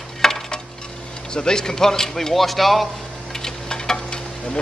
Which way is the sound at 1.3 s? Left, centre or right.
Centre.